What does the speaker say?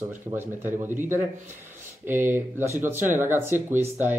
Perché poi smetteremo di ridere. E la situazione, ragazzi, è questa.